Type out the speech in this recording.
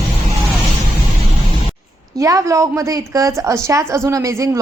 या व्लॉगमध्ये इतकंच. अशाच अजून अमेझिंग.